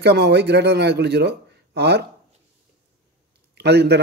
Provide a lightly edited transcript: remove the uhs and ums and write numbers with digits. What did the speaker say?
Comma y greater than equal 0 or அது இந்த.